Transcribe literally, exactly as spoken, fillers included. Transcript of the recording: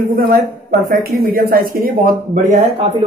बिल्कुल हमारे perfectly medium size के लिए बहुत बढ़िया है, काफी।